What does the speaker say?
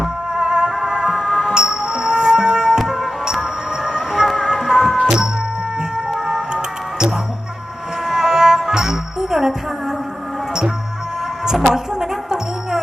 นี่นรธา ฉันบอกให้ขึ้นมานั่งตรงนี้ไง